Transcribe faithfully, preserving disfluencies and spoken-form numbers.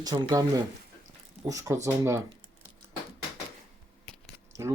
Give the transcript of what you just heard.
Wyciągamy uszkodzone.